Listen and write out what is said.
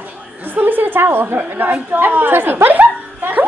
Just let me see the towel. No, no, I'm Trust me. Buddy, come. Come.